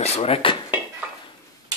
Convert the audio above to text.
Profesorek.